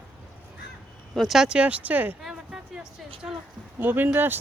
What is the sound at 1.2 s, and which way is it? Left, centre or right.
Speech, centre.